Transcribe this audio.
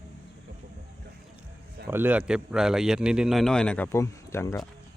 ก็เลือกเก็บรายละเอียดนิดๆน้อยๆนะครับผมจังก็